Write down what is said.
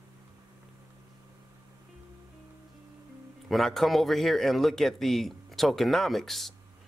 When I come over here and look at the tokenomics,